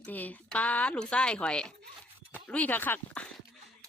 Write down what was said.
เด้ป้าดลูกไส้ข่อย ลุยคักๆ